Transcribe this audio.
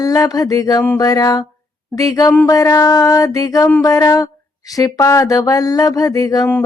Vallabh Digambara, Digambara Digambara, Shripad Vallabh Digambara.